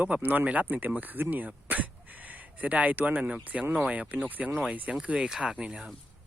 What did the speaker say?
ครับนอนไม่รับตั้งแต่เมื่อคืนนี่ครับ เสียดายตัวนั้นครับเสียงหน่อยครับเป็นนกเสียงหน่อยเสียงคือไอ้ขากนี่แหละครับ